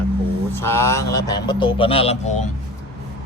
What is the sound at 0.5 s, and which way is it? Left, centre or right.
Speech, centre.